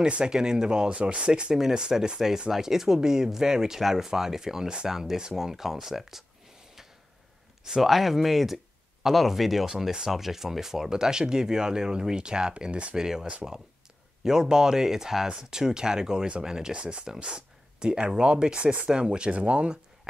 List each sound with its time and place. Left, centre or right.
0.2 s speech: centre
1.6 s speech: centre
7.8 s speech: centre; by 12.9 s right
12.9 s speech: centre; by 19.8 s right